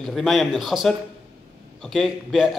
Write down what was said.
الرماية من الخصر، okay.